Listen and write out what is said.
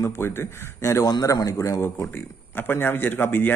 പോയിട്ട് ഞാൻ ഒരു 1.5 മണിക്കൂർ ഞാൻ വർക്കൗട്ട് ചെയ്യും. അപ്പം ഞാൻ വിചാരിക്കും ആ ബിരിയാണി.